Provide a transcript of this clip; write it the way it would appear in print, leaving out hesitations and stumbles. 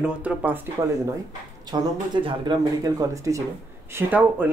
শুধুমাত্র 5টি কলেজ নয়, 6 নম্বর যে ঝাড়গ্রাম মেডিকেল কলেজটি ছিল সেটাও।